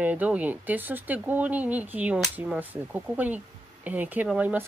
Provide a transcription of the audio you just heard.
同銀。で、そして5二に金をします。ここに、桂馬がいます。